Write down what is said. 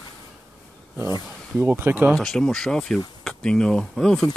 Ja, Pyrocracker. Alter, stell mal scharf hier, du Kackding, du. Was ist das für ein